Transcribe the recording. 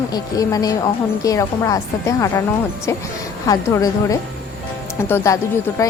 একে মানে অহনকে এরকম রাস্তাতে হাঁটানো হচ্ছে হাত ধরে ধরে। তো দাদু জুতোটা